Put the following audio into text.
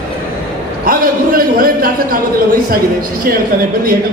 ಆಗ ಗುರುಗಳಿಗೆ ಹೊಳೆ ದಾಟಕ್ಕಾಗೋದಿಲ್ಲ, ವಯಸ್ಸಾಗಿದೆ. ಶಿಷ್ಯ ಹೇಳ್ತಾನೆ, ಬನ್ನಿ ಹೆಗಲು.